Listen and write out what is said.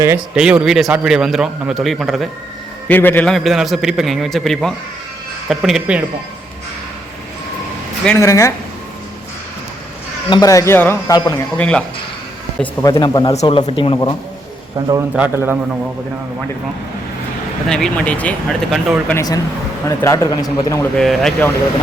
Daily ஒரு video, short video வந்துடும். நம்ம தொழில் பண்ணுறது பீர் பேட்டரி எல்லாம் இப்படி தான் நர்ஸை பிரிப்பேங்க. எங்கே வச்சா பிரிப்போம், கட் பண்ணி கட் பண்ணி எடுப்போம். வேணுங்கிறங்க நம்பரை கீழே வரும், கால் பண்ணுங்கள். ஓகேங்களா? இப்போ பார்த்தீங்கன்னா இப்போ நர்ஸோவில் ஃபிட்டிங் பண்ண போகிறோம். கண்ட்ரோலும் த்ராட்டில் எல்லாமே பண்ண போகிறோம். பார்த்தீங்கன்னா அங்கே மாட்டிருக்கோம். பார்த்தீங்கன்னா வீல் மாட்டிச்சு. அடுத்து கண்ட்ரோல் கனெக்ஷன், அடுத்து த்ராட்டில் கனெக்ஷன் பார்த்தீங்கன்னா உங்களுக்கு ஆக்டிவா வண்டி பார்த்தீங்கன்னா.